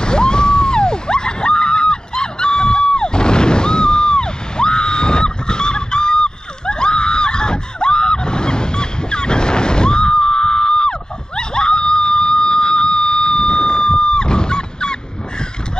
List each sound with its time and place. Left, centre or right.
0.0 s screaming: left